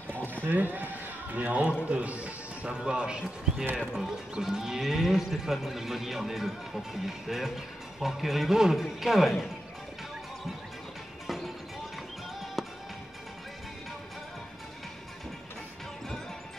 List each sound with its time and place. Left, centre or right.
0.1 s horse: right
1.3 s a man's voice: right; by 9.5 s centre
11.2 s music: centre
12.6 s music: centre